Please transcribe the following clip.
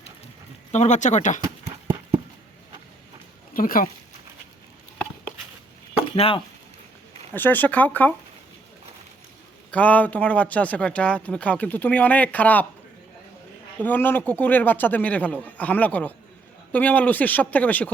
তোমার বাচ্চা কয়টা? তুমি খাও, নাও, এসো এসো, খাও খাও খাও। তোমার বাচ্চা আছে কয়টা? তুমি খাও। কিন্তু তুমি অনেক খারাপ, তুমি অন্য অন্য কুকুরের বাচ্চাদের মেরে ফেলো, হামলা করো। তুমি আমার লুসির সব থেকে বেশি।